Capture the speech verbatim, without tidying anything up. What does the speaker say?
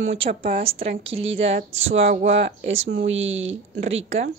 Mucha paz, tranquilidad, su agua es muy rica.